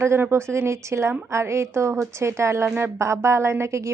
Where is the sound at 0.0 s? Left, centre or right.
Right.